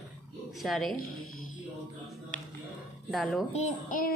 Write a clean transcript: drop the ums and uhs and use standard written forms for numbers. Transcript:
सारे डालो।